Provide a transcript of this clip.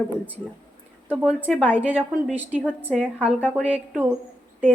বলছিলাম। তো বলছে বাইরে যখন বৃষ্টি হচ্ছে হালকা করে একটু তেল।